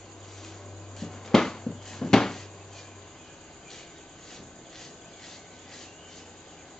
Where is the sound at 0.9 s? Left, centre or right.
Centre.